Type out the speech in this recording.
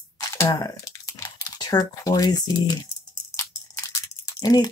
turquoisey, any